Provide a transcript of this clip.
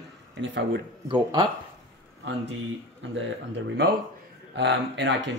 And if I would go up on the remote, and I can